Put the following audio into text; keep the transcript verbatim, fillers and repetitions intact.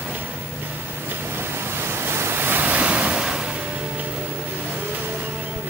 (no speech)